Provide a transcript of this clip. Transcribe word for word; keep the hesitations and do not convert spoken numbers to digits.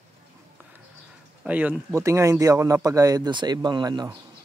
Ayun, buti nga hindi ako napagaya dun sa ibang ano.